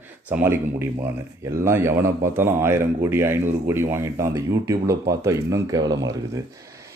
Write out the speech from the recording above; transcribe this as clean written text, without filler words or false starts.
சமாளிக்க முடியுமான்னு. எல்லாம் எவனை பார்த்தாலும் 1000 கோடி 500 கோடி வாங்கிட்டான். அந்த யூடியூப்பில் பார்த்தா இன்னும் கேவலமாக இருக்குது.